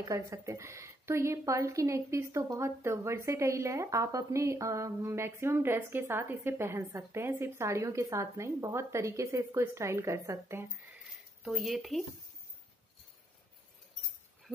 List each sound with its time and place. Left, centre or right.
0.1 s a woman's voice: right
11.4 s speech: centre